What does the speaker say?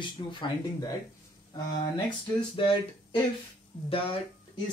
Vishnu finding that. Next is that if that is